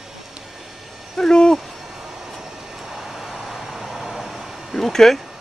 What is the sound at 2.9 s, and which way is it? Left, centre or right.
Vehicle, centre.